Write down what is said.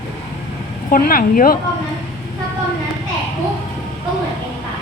คนหนังเยอะ ถ้าป้อมนั้นแตกปุ๊บก็เหมือนเองตาย